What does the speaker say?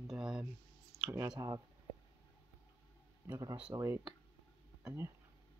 And hope you guys have a good rest of the week. And yeah.